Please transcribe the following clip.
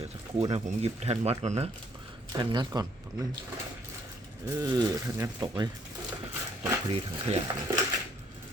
ดี๋ยวสักครู่นะผมหยิบแท่นวัดก่อนนะ แท่นงัดก่อนแป๊บนึง เออแท่นงัดตกไป ตกพอดีถังขยะเลย